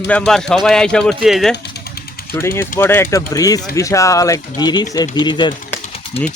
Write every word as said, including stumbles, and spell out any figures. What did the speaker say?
Member সবাই আইসা পড়ছি। এই যে শুটিং স্পটে একটা ব্রিজ, বিশাল এক ব্রিজ, এই ব্রিজের নিচে।